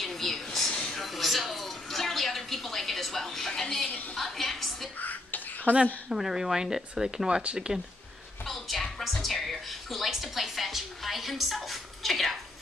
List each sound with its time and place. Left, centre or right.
0.0 s a sound: centre
1.0 s television: centre
4.2 s music: centre
5.7 s a woman's voice: left
6.0 s speech: centre
8.5 s music: centre